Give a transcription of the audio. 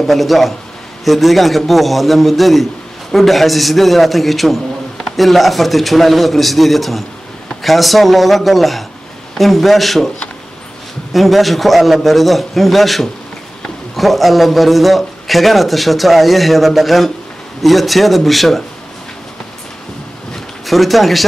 Balidocol ee deegaanka Buuhoodle muddadii u dhexaysay 28-kii Juun ilaa 4-tii Julaay 2018, kaasoo looga gol lahaa in beeshu ku allabarido kagana tashato aayaheeda dhaqan iyo teeda bulshada. Furitaanka.